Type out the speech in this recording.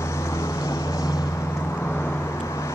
(no speech)